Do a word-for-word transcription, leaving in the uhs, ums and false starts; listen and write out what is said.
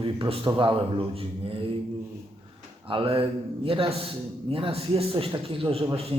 Prostowałem ludzi, nie? Ale nieraz, nieraz jest coś takiego, że właśnie.